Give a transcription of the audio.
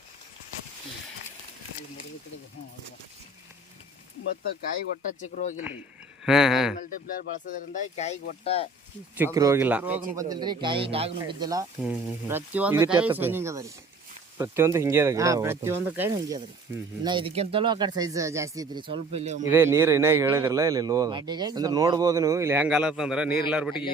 ಅಲ್ಲಿ ಮುರಿದ ಕಡೆ, ಹ್ಞೂ, ಮತ್ತು ಕಾಯಿಗೆ ಒಟ್ಟ ಚಿಕ್ಕ ರೋಗ ಇಲ್ರಿ. ಹಾಂ ಹಾಂ ಮಲ್ಟಿಪ್ಲೇಯರ್ ಬಳಸೋದ್ರಿಂದ ಈ ಕಾಯಿಗೆ ಒಟ್ಟ ಚಿಕ್ಕ ರೋಗಿಲ್ಲ. ರೋಗನು ಬಂದಿಲ್ರಿ, ಕಾಯಿ ಡಾಗ್ನು ಬಿದ್ದಿಲ್ಲ. ಹ್ಞೂ ಹ್ಞೂ ಪ್ರತಿಯೊಂದು ಕಾಯಿ ಶೈನಿಂಗ್ ಅದ ರೀ. ಪ್ರತಿಯೊಂದು ಹಿಂಗೆ ಅದ ಗಿಡ. ಪ್ರತಿಯೊಂದು ಕಾಯಿ ಹಿಂಗೆ ಅದ ರೀ. ಇನ್ನ ಇದಕ್ಕಿಂತಲೂ ಆ ಕಡೆ ಸೈಜ್ ಜಾಸ್ತಿ ಐತ್ರಿ ಸ್ವಲ್ಪ ಇಲ್ಲಿ. ಇದೇ ನೀರು ಇನ್ನ ಹೇಳಿದ್ರಲ್ಲ, ಇಲ್ಲಿ ಲೋ ಅದ. ಮಡ್ಡಿಗೆ. ಅಂದ್ರೆ ನೋಡ್ಬೋದು ನೀವು ಇಲ್ಲಿ ಹೆಂಗ ಆಲತ್ತಂದ್ರ ನೀರ್ ಇಲ್ಲಾರ ಬಿಟ್ಟಿಗೆ.